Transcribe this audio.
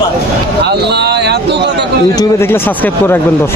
ইউটিউবে দেখলে সাবস্ক্রাইব করে রাখবেন দর্শক।